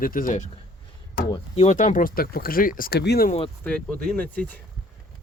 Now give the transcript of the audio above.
ДТЗшка. Вот. І от там просто так покажи, з кабінами от стоять 11.